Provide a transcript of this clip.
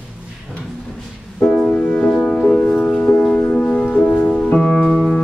(no speech)